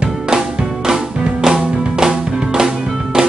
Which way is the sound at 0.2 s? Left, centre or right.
Centre.